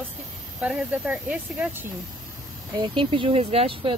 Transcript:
Para resgatar esse gatinho. Quem pediu o resgate foi a